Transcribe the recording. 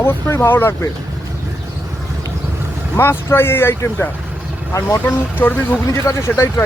অবশ্যই ভালো লাগবে, মাস্ট ট্রাই এই আইটেমটা। আর মটন চর্বির ঘুগনি যেটা আছে সেটাই ট্রাই।